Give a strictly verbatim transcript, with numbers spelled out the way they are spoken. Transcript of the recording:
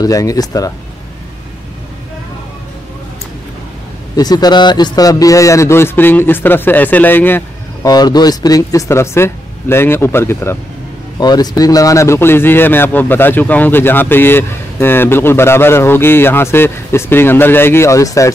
जाएंगे इस तरह। इसी तरह इस तरफ भी है, यानी दो स्प्रिंग इस तरफ से ऐसे लाएंगे और दो स्प्रिंग इस तरफ से लाएंगे ऊपर की तरफ। और स्प्रिंग लगाना बिल्कुल इजी है, मैं आपको बता चुका हूँ कि जहाँ पे ये बिल्कुल बराबर होगी यहाँ से स्प्रिंग अंदर जाएगी और इस साइड।